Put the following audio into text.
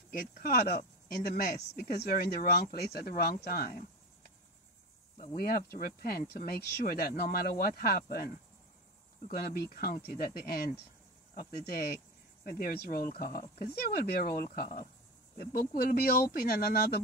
Get caught up in the mess because we're in the wrong place at the wrong time. But we have to repent to make sure that no matter what happened, we're going to be counted at the end of the day when there's roll call. Because there will be a roll call. The book will be open and another